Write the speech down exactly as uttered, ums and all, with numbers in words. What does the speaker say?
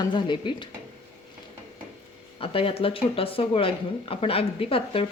झाले पीठ. आता यातला छोटासा गोळा घेऊन आपण अगदी पातळ.